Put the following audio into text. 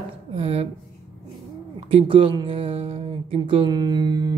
Kim cương.